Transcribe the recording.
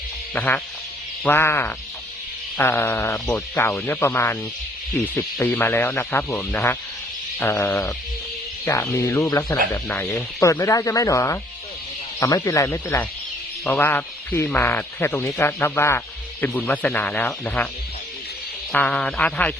นะฮะ ว่า โบสถ์เก่าเนี่ยประมาณกี่สิบปีมาแล้วนะครับผมนะฮะ จะมีรูปลักษณะแบบไหน เปิดไม่ได้ใช่ไหมหนอ ไม่เป็นไรไม่เป็นไร เพราะว่าพี่มาแค่ตรงนี้ก็นับว่าเป็นบุญวาสนาแล้วนะฮะ อาไทย